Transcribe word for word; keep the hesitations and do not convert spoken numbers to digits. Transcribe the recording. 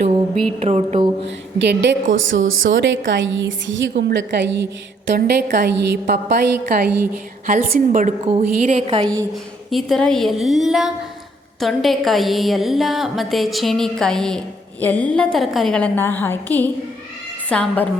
Beetroot, ಗೆಡ್ಡೆಕೋಸು, ಸೋರೆಕಾಯಿ, ಸಿಹಿ ಕುಂಬಳಕಾಯಿ, ತೊಂಡೆಕಾಯಿ, ಪಪ್ಪಾಯಿಕಾಯಿ, ಹಲ್ಸಿನ ಬಡ್ಕು, ಹೀರೆಕಾಯಿ, ಈ ಥರ ಎಲ್ಲ ತೊಂಡೆಕಾಯಿ ಎಲ್ಲ ಮತ್ತು ಚೇಣಿಕಾಯಿ ಎಲ್ಲ ತರಕಾರಿಗಳನ್ನು ಹಾಕಿ ಸಾಂಬಾರು.